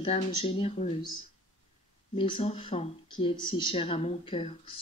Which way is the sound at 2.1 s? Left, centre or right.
Centre.